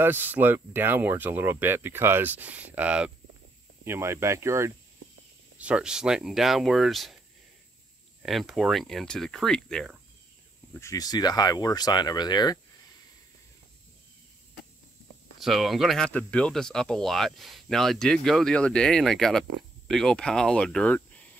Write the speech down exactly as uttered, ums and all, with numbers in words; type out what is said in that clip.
Does slope downwards a little bit because uh, you know, my backyard starts slanting downwards and pouring into the creek there, which you see the high water sign over there. So I'm gonna have to build this up a lot. Now I did go the other day and I got a big old pile of dirt.